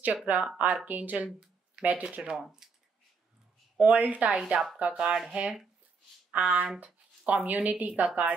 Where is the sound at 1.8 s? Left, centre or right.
Right.